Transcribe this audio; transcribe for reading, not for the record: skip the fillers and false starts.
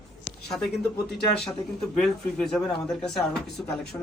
সাথে কিন্তু প্রতিটার সাথে কিন্তু বেল্ট ফ্রি পেয়ে যাবেন। আমাদের কাছে আরো কিছু কালেকশন।